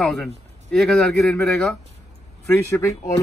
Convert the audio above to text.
1000 की रेंज में रहेगा, free shipping all.